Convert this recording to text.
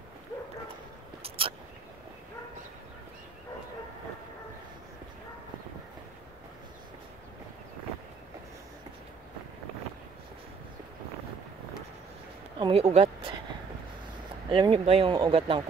Amoy ugat. Alam niyo ba yung ugat ng